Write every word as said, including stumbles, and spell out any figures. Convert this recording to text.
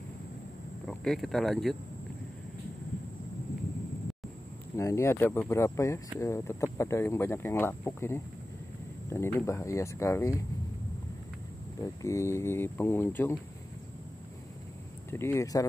Oke, kita lanjut. Nah, ini ada beberapa ya, tetap ada yang banyak yang lapuk ini. Dan ini bahaya sekali bagi pengunjung. Jadi saran